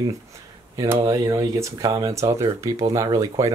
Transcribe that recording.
You know, you get some comments out there of people not really quite